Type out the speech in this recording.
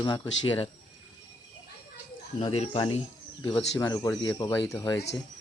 কুশিয়ারা নদীর পানি বিপদসীমার উপর দিয়ে প্রবাহিত হয়েছে।